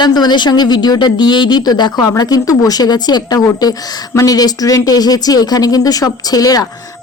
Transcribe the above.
তোমাদের সঙ্গে ভিডিওটা দিয়েই দিই। তো দেখো আমরা কিন্তু বসে গেছি একটা হোটেল মানে রেস্টুরেন্টে এসেছি। এখানে কিন্তু সব ছেলেরা।